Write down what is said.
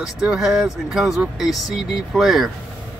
It still has and comes with a CD player.